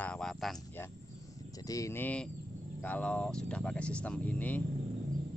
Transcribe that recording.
Perawatan ya. Jadi ini kalau sudah pakai sistem ini.